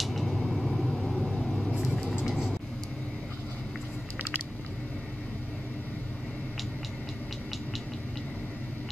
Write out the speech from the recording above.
(no speech)